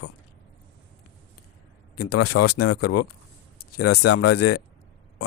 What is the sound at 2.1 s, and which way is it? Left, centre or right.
Speech, left.